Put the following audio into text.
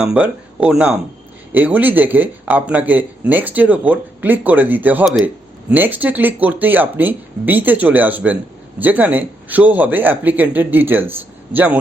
Number ও নাম। এগুলি দেখে আপনাকে নেক্সটের ওপর ক্লিক করে দিতে হবে। নেক্সটে ক্লিক করতেই আপনি বিতে চলে আসবেন, যেখানে শো হবে অ্যাপ্লিকেন্টের ডিটেলস, যেমন।